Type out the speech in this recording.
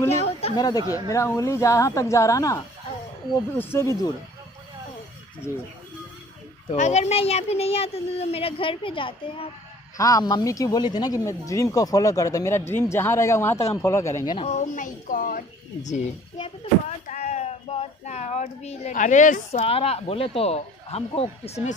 उंगली मेरा देखिए, मेरा उंगली जहाँ तक जा रहा ना, वो भी उससे भी दूर। जी। तो अगर मैं यहाँ पे नहीं आता तो मेरा घर पे जाते हैं आप। हाँ, मम्मी की बोली थी ना कि मैं ड्रीम को फॉलो करो, तो मेरा ड्रीम जहाँ रहेगा वहाँ तक हम फॉलो करेंगे ना। ओह my God. जी। यहाँ पे तो बहुत बहुत और भी लड़के। अरे सारा बोले तो हमको इसमें।